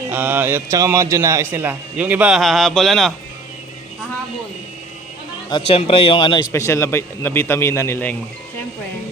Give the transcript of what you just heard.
At saka mga Junakis nila. Yung iba, hahabol ano. Hahabol. At syempre yung ano, special na vitamina ni Leng. Siyempre.